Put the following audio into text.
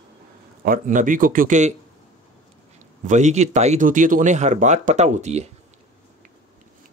और नबी को क्योंकि वही की ताईद होती है तो उन्हें हर बात पता होती है।